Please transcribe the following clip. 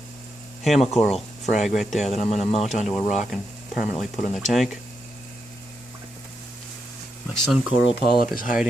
Hammer coral frag right there that I'm going to mount onto a rock and permanently put in the tank. My sun coral polyp is hiding.